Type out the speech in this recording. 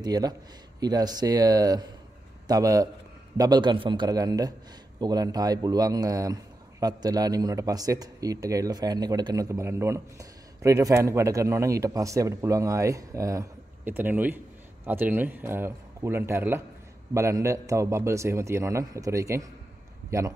තියලා ඊට පස්සේ තව ඩබල් කන්ෆර්ම් කරගන්න ඔයගලන්ට ආයෙ පුළුවන් රත් වෙලා නිමුණට පස්සෙත් හීට් එක ඇවිල්ලා ෆෑන් එක වැඩ කරනවද බලන්න ඕන. රේඩියේටර් ෆෑන් එක වැඩ කරනවා නම් ඊට පස්සේ අපිට පුළුවන් ආයෙ එතනිනුයි අතනිනුයි කූලන්ට් ඇරලා බලන්න තව බබල්ස් එහෙම තියෙනවා නම්. ඒතර ඒකෙන් යනවා.